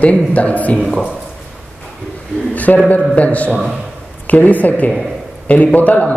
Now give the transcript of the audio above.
75. Herbert Benson, que dice que el hipotálamo